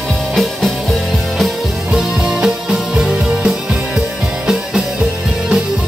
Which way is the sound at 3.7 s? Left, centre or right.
Centre.